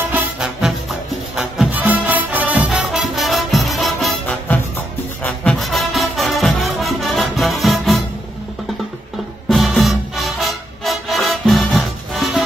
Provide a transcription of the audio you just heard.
(no speech)